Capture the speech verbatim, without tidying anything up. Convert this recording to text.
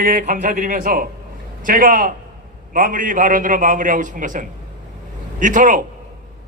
감사드리면서 제가 마무리 발언으로 마무리하고 싶은 것은 이토록.